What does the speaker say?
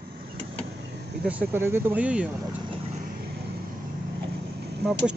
इधर से करोगे तो भैया ये वाला आ जाएगा। मैं आपको।